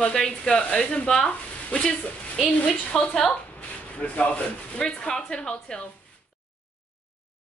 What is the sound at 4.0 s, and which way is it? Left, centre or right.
Speech, left.